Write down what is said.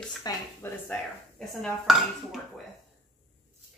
It's faint, but it's there. It's enough for me to work with.